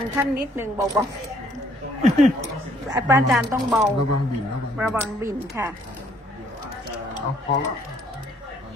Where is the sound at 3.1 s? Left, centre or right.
Centre.